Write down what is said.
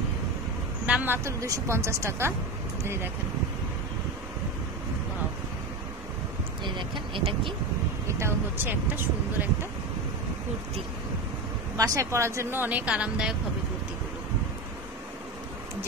দাম মাত্র 250 টাকা। এই দেখেন, এই দেখেন এটা কি, এটাও হচ্ছে একটা সুন্দর একটা কুর্তি, বাসায় পরার জন্য অনেক আরামদায়ক হবে কুর্তিগুলো।